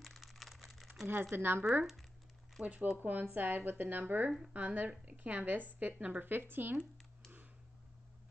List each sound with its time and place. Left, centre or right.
0.0 s a sound: centre
1.3 s speech: right
2.6 s a woman's voice: right